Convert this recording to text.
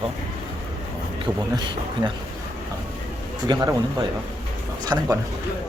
교보는 그냥 구경하러 오는 거예요. 사는 거는.